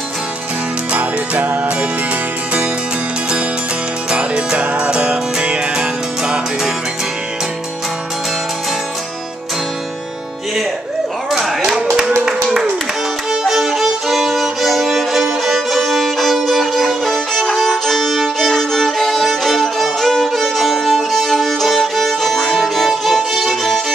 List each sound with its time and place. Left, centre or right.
0.9 s music: right
4.1 s music: centre
11.2 s clapping: centre
13.3 s violin: centre
22.4 s violin: centre
22.8 s music: centre